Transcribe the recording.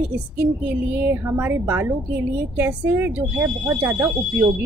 Skin के लिए, हमारे बालों के लिए कैसे जो है बहुत ज़्यादा उपयोगी।